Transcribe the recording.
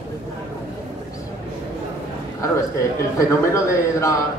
Claro, es que el fenómeno de